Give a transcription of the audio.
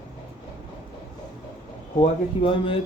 হোয়াকে কীভাবে মেরে?